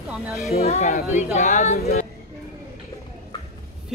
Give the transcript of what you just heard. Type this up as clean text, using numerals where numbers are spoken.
Show, cara. Obrigado, velho.